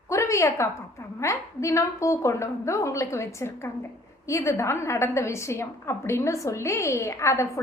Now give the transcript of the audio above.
குருவியை காப்பாற்றாம தினம் பூ கொண்டு வந்து உங்களுக்கு வச்சிருக்காங்க. இதுதான் நடந்த விஷயம் அப்படின்னு சொல்லி அதை.